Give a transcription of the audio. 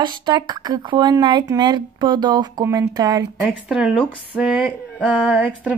Хаштаг какво е Nightmare по-долу в коментарите. Екстра люкс е екстра.